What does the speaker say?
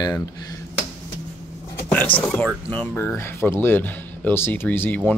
And that's the part number for the lid, LC3Z1.